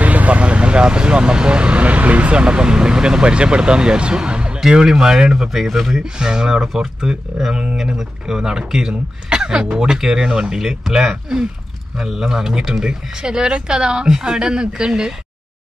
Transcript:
പറഞ്ഞല്ലോ, ഇന്നലെ രാത്രിയിൽ വന്നപ്പോൾ ഇങ്ങനെ ഒരു പ്ലേസ് കണ്ടപ്പോൾ നിങ്ങളെയും കൂടി ഒന്ന് പരിചയപ്പെടുത്താമെന്ന് വിചാരിച്ചു. അടിപൊളി മഴയാണ് ഇപ്പോൾ പെയ്തത്. ഞങ്ങളവിടെ പുറത്ത് ഇങ്ങനെ നടക്കിയിരുന്നു. ഓടിക്കേറിയാണ് വണ്ടിയിൽ അല്ലേ, നല്ല നനഞ്ഞിട്ടുണ്ട്. ചിലവരൊക്കെ അതാ അവിടെ നിൽക്കുന്നുണ്ട്.